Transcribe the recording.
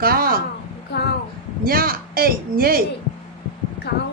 ခေါင်း ခေါင်း ညအိတ်ညိတ် ခေါင်း။